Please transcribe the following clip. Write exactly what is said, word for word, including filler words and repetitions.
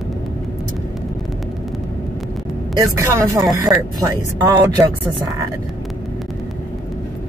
It's coming from a hurt place, all jokes aside.